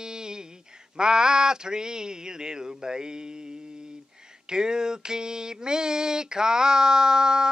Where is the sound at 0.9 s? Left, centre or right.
Right.